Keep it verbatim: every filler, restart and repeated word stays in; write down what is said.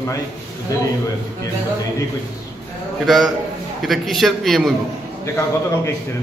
নাই, দেরি হয়ে আর কি, P M করতে, এটাই কইতেছি। এটা এটা কিসের পিএম হইব? যে কাল গতকালকে অ্যাক্সিডেন্ট।